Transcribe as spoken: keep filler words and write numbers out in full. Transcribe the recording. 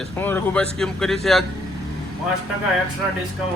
શું રઘુભાઈ, સ્કીમ કરી છે આજ? પાંચ ટકા એક્સ્ટ્રા ડિસ્કાઉન્ટ.